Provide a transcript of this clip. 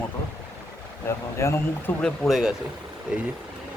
মতো, দেখো যেন মুখ থুবড়ে পড়ে গেছে। এই যে।